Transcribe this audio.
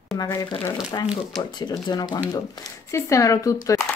Magari per ora lo tengo, poi ci ragiono quando sistemerò tutto.